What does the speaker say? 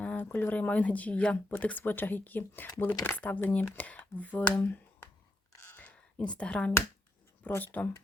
Кольори, маю надію, я по тих свочах, які були представлені в інстаграмі, просто.